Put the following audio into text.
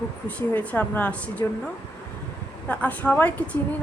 খুব খুশি হয়েছে আমরা আসছি জন্য। তা আর সবাইকে চিনি।